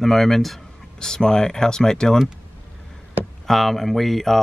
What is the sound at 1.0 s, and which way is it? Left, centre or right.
Speech, centre.